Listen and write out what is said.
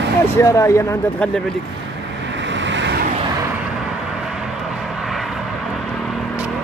اش يا رايان عندها تغلب عليك.